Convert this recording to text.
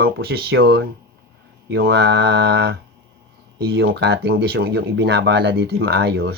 Posisyon, yung cutting disc, yung ibinabala dito ay maayos.